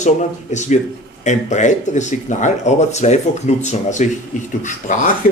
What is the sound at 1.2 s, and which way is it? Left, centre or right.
Speech, left.